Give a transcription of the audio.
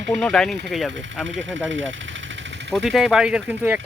সম্পূর্ণ ডাইনিং থেকে যাবে। আমি যেখানে দাঁড়িয়ে আছি প্রতিটাই বাড়ির কিন্তু একটা।